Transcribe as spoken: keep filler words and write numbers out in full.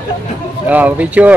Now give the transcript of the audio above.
Oh, picture.